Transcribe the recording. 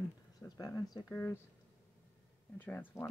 It says Batman stickers and Transformers.